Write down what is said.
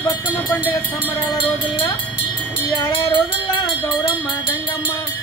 బతుకమ్మ పండుగ సంబరాల రోజుల్లో ఈ ఆరా రోజుల్లో గౌరమ్మ గంగమ్మ.